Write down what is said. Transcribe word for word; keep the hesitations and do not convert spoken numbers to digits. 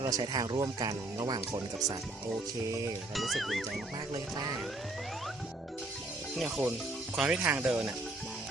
เราใช้ทางร่วมกันระหว่างคนกับสัตว์ โอเค เรารู้สึกอุ่นใจมากๆเลยค่ะ เนี่ยคุณความที่ทางเดินอ่ะ